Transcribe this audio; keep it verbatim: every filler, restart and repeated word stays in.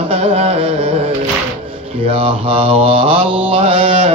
يا هوى الله.